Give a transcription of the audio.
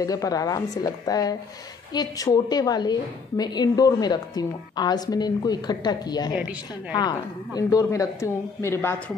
जगह पर आराम से लगता है। ये छोटे वाले मैं इंडोर में रखती हूँ, आज मैंने इनको इकट्ठा किया है। हाँ, इंडोर में रखती हूँ मेरे बाथरूम।